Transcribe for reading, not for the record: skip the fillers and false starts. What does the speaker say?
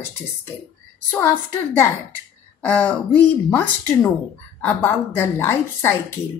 Skin. So after that, we must know about the life cycle.